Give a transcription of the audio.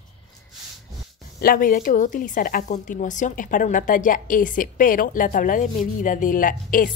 La medida que voy a utilizar a continuación es para una talla S, pero la tabla de medida de la S